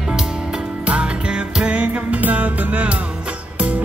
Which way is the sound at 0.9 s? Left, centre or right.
Centre.